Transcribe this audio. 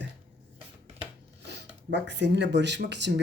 Bak, seninle barışmak için bir